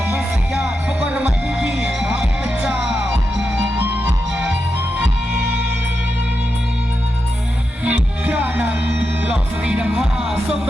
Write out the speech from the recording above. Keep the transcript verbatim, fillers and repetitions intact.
พระสยาตพระบรมพิธีพระเป็นเจ้า ครานั้นเหล่าสตรีทั้งห้าทรง